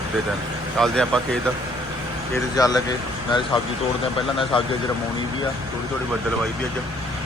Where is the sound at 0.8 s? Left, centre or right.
Centre.